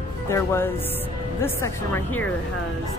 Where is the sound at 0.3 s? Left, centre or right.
Centre.